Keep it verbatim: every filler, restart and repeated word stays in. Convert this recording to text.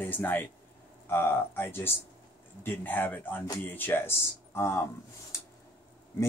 Day's Night. Uh, I just didn't have it on V H S. Um,